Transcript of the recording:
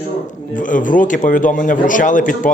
В руки повідомлення вручали під.